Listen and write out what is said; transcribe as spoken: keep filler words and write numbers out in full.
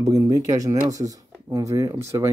Abrindo bem aqui a janela, vocês vão ver, observar.